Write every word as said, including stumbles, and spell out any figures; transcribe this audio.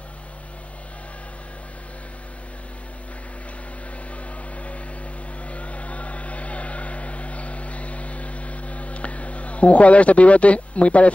Un jugador este pivote muy parecido.